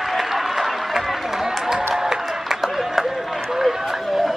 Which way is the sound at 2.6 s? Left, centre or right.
Centre.